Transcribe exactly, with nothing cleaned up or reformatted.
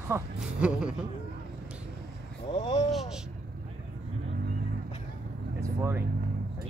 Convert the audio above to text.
Oh. It's floating. I think.